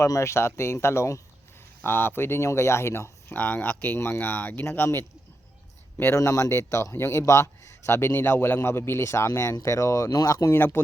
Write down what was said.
Farmer, sa ating talong, pwede niyong gayahin, no, ang aking mga ginagamit. Meron naman dito. Yung iba, sabi nila walang mabibili sa amin. Pero nung akong nagpunta